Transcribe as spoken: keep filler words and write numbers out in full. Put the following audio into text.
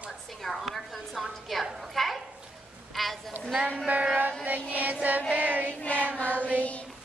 Let's sing our honor code song together, okay? As a member of the Canterbury family.